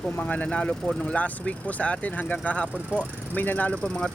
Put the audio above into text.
Po mga nanalo po nung last week po sa atin hanggang kahapon po, may nanalo po mga.